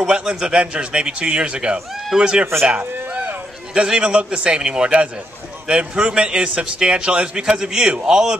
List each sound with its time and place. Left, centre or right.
0.0 s a man's voice: centre
2.8 s a sound: right
3.7 s a man's voice: centre